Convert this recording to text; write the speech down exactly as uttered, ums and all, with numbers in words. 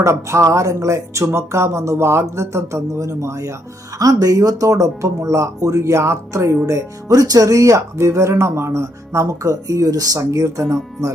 ഭാരങ്ങളെ ചുമക്കാമെന്ന് വാഗ്ദത്തം തന്നവനുമായ ആ ദൈവത്തോടൊപ്പമുള്ള ഒരു യാത്രയുടെ ഒരു ചെറിയ വിവരണമാണ് നമുക്ക് ഈ ഒരു സങ്കീർത്തനം.